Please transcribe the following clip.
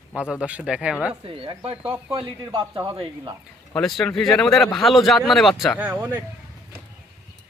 মাজার দর্শক দেখাই আমরা। ঠিক আছে, একবার টপ কোয়ালিটির বাচ্চা হবে এগুলা। হলস্টাইন ফ্রিজিয়ানের মধ্যে একটা ভালো জাত মানে বাচ্চা। হ্যাঁ, অনেক।